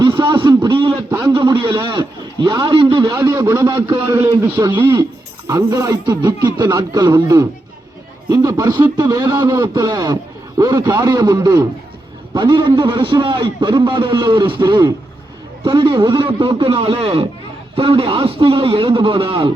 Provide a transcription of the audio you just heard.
பிசாசின் பிடியில தாங்க முடியல, யார் இந்த வியாதியை குணமாக்குவார்கள் என்று சொல்லி அங்கலாய்த்து துக்கித்த நாட்கள் உண்டு. இந்த பரிசுத்த வேதாகமத்துல ஒரு காரியம் உண்டு. 12 வருஷமாய் பெரும்பாடு உள்ள ஒரு ஸ்திரீ தன்னுடைய உதிர போக்கினாலே தன்னுடைய ஆஸ்திகளை இழந்து போனால்.